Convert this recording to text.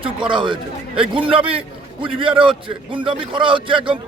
করা হয়েছে। এই গুন্ডামি কুচবিহারে হচ্ছে, গুন্ডামি করা হচ্ছে একদম।